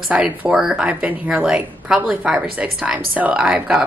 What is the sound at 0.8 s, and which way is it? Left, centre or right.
A woman's voice, centre.